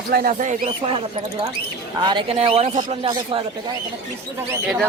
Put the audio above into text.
Line আছে, এগুলো 6000 টাকা জোড়া। আর এখানে অরেঞ্জ অফলাইন আছে 6000 টাকা। এখানে পিস আছে। এটা।